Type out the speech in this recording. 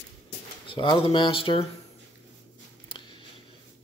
So out of the master,